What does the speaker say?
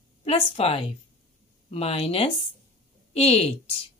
plus 5 minus 8.